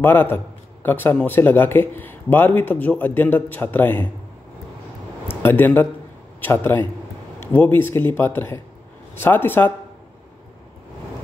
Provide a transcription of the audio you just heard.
12 तक, कक्षा 9 से लगा के 12वीं तक जो अध्ययनरत छात्राएं हैं, अध्ययनरत छात्राएं, वो भी इसके लिए पात्र है। साथ ही साथ।